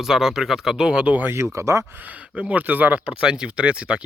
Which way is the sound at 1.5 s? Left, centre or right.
Right.